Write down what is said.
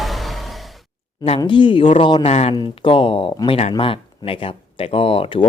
หนังที่รอนานก็ไม่นานมากนะครับ แต่ก็ถือว่า